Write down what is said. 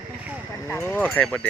โอ้ ไข่มดแด